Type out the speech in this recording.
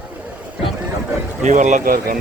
ഈ വള്ളക്കാർക്കാണ്.